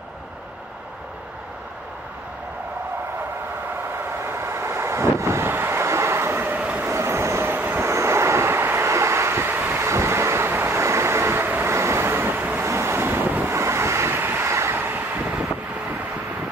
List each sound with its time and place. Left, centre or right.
4.2 s vehicle: right
6.5 s train: right
6.9 s vehicle: right
7.9 s vehicle: right
12.6 s waves: right
13.6 s vehicle: right
14.7 s vehicle: right